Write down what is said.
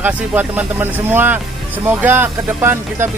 Kasih buat teman-teman semua. Semoga ke depan kita bisa.